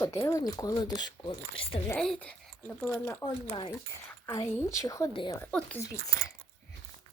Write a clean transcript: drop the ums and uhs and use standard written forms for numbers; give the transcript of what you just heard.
Ходила ніколи до школи. Представляєте? Вона була на онлайн, а інші ходили. От звідси.